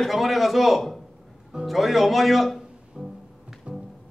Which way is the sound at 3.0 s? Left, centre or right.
Centre.